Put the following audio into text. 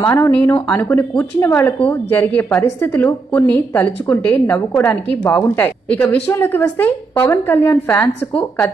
సమానం నేను అనుకుని కూర్చున్న వాళ్లకు జరిగే పరిస్థితులు కొన్ని తలుచుకుంటే నవ్వుకోవడానికి బాగుంటాయి. ఇక విషయంలోకి వస్తే పవన్ కళ్యాణ్ ఫ్యాన్స్ కు